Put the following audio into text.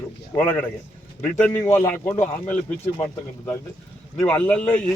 ಒಳಗಡೆಗೆ returning wall ಹಾಕೊಂಡು ಆಮೇಲೆ ಪಿಚ್ಚಿಂಗ್ ಮಾಡ್ತಕ್ಕಂಥದ್ದಾಗಿದೆ. ನೀವು ಅಲ್ಲಲ್ಲೇ.